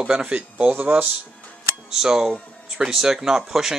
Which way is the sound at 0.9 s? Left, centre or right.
Right.